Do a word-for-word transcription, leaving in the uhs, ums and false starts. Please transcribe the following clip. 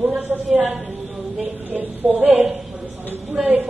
Una sociedad en donde el poder o la estructura de